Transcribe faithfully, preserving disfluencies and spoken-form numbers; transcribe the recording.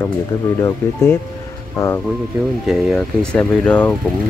Trong những cái video kế tiếp. À, quý cô chú anh chị khi xem video cũng.